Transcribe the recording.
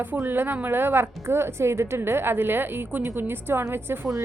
Full നമ്മൾ work ചെയ്തിട്ടുണ്ട്. അതിൽ ഈ കുഞ്ഞു കുഞ്ഞു സ്റ്റോൺ വെച്ച് ഫുൾ.